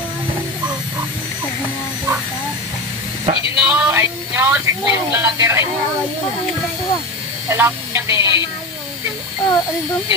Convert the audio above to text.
You know, I know, si Kuya Vlogger. Salamat ka din. Oh, andun.